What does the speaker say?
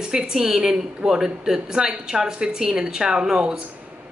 15 and, well, it's not like the child is 15 and the child knows.